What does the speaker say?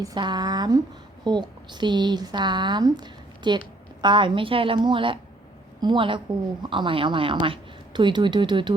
3 6 4 3 7ไปไม่ใช่แล้วมั่วแล้ว มั่วแล้วครูเอาใหม่เอาใหม่เอาใหม่ทุยทุยทุยทุยทุย